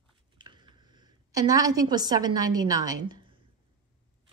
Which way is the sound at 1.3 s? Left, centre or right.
Centre.